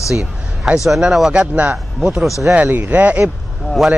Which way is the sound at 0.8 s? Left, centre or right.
Centre.